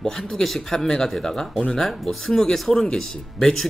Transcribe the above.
뭐 한두 개씩 판매가 되다가 어느 날 뭐 20개, 30개씩 매출이.